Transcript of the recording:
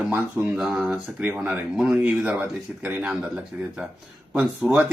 Monsoon सक्रिय होणार आहे. म्हणून ही विदर्भातल्या शेतकऱ्यांनी अंदाज लक्षात घ्यायचा. पण सुरुवाती.